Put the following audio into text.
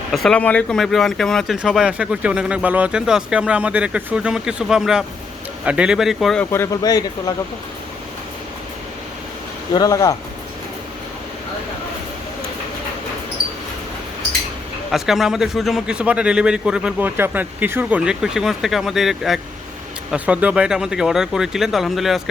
আসসালামু আলাইকুম এভরিওয়ান, কেমন আছেন সবাই? আশা করছি অনেক অনেক ভালো আছেন। তো আজকে আমরা আমাদের একটা সূর্যমুখী সোফা আমরা ডেলিভারি করে ফেলবো। এইটা একটু লাগাও তো, ওটা লাগা। আজকে আমরা আমাদের সূর্যমুখী সোফাটা ডেলিভারি করে ফেলবো হচ্ছে আপনার কিশোরগঞ্জ। কিশোরগঞ্জ থেকে আমাদের এক শ্রদ্ধেয় ভাইটা আমাদেরকে অর্ডার করেছিলেন। তো আলহামদুলিল্লাহ আজকে।